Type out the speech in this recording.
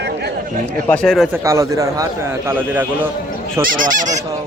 এ পাশেই রয়েছে কালো জিরার হাট। কালো জিরাগুলো 1700-1800।